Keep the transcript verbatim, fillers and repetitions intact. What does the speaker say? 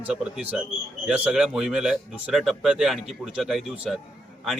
प्रतिसाद या सगळ्या मोहिमेला आहे. दुसऱ्या टप्प्यात आहे आणखी पुढच्या काही दिवसात. आणि.